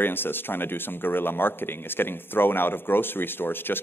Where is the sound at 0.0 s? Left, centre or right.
Left.